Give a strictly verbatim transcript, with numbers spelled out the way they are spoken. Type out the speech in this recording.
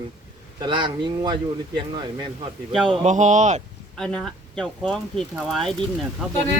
ตารางมีงัวอยู่ในเทียงหน่อยแม่นฮอดปี เจ้า บ่ฮอด อันนะเจ้าของที่ถวายดินน่ะเขาบ่มี